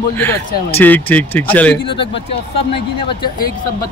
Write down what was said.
बोल दे तो अच्छा है भाई। ठीक ठीक ठीक, चले। 80 किलो तक बच्चे, सब नगीने बच्चे, एक सब।